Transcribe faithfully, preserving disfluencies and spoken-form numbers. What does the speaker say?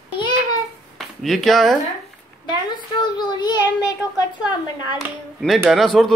ये है। ये क्या है? डायनासोर है, मैं तो कछुआ बना ली हूँ। नहीं, डायनासोर तो।